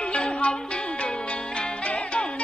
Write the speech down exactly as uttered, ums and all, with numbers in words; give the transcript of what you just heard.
Như học đường để con.